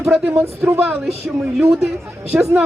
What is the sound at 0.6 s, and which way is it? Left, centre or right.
Speech, right.